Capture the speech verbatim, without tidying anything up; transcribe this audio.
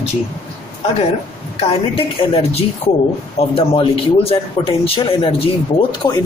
अगर kinetic energy को of the molecules and potential energy both को।